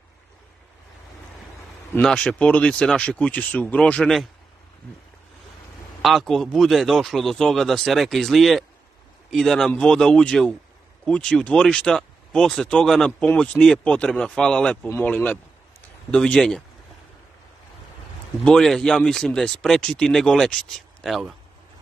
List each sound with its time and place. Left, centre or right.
2.0 s speech: centre
6.0 s speech: centre
16.3 s speech: centre
18.4 s speech: centre